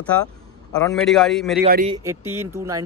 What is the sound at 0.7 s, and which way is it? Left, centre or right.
Speech, centre.